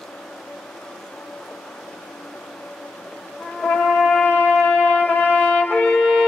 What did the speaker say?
(no speech)